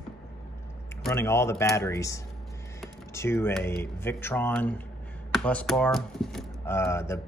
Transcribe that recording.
Running all the batteries to a Victron bus bar. The